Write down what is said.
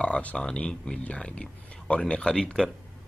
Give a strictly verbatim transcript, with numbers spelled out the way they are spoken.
आसानी मिल जाएंगी और इन्हें ख़रीद कर।